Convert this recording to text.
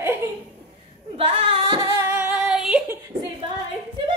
Bye! Say bye! Say bye!